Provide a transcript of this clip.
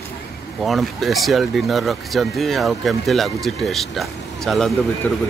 କ'ଣ special dinner ରଖିଛନ୍ତି ଆଉ କେମିତି ଲାଗୁଛି ଟେଷ୍ଟଟା, ଚାଲନ୍ତୁ ଭିତରକୁ।